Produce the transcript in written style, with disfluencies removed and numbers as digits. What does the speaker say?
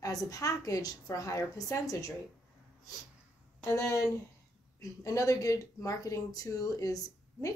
as a package for a higher percentage rate. And then another good marketing tool is make